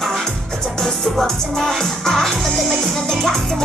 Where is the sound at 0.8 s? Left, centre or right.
Centre.